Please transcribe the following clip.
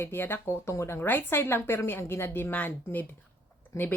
Niya dako tungod ang right side lang permi ang gina-demand ni.